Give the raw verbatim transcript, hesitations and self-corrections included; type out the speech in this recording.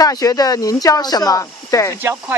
大学的您教什么？对。教会。